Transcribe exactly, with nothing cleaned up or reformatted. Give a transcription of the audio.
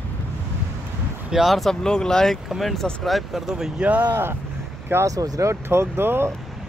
यार सब लोग like comment subscribe कर दो भैया, क्या सोच रहे हो, ठोक दो।